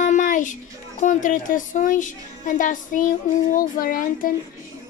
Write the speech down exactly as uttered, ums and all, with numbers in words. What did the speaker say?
Há mais contratações, anda assim o Wolverhampton.